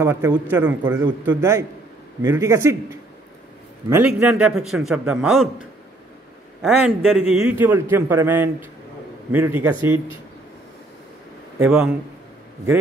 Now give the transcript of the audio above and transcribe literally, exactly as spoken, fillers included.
কথাবার্তা উচ্চারণ করে উত্তর দেয় Muriatic acid. Malignant affections of the mouth and there is irritable temperament, muriatic acid. এবং।